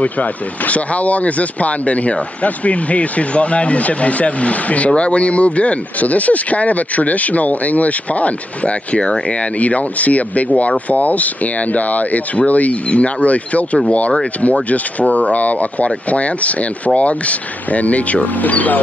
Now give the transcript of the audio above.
We try to. So how long has this pond been here? That's been here since about 1977. So right when you moved in. So this is kind of a traditional English pond back here, and you don't see a big waterfalls, and it's really not really filtered water. It's more just for aquatic plants and frogs and nature.